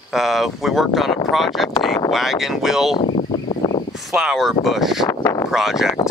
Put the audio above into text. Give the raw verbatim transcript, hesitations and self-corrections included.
Uh, we worked on a project, a wagon wheel flower bush project.